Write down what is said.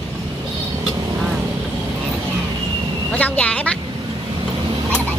Ủa sao ông già hay bắt?